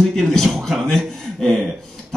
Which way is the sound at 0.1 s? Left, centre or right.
Centre.